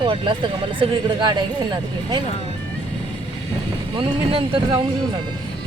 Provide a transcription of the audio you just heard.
वाटलं असतं का मला सगळीकडे गाड्या घेणार की, है ना? म्हणून मी नंतर जाऊन घेऊन आलो.